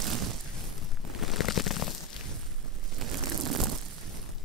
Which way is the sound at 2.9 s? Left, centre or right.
Right.